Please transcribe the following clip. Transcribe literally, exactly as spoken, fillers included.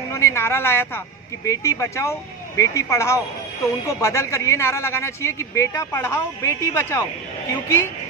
उन्होंने नारा लाया था कि बेटी बचाओ बेटी पढ़ाओ, तो उनको बदल कर ये नारा लगाना चाहिए कि बेटा पढ़ाओ बेटी बचाओ, क्योंकि।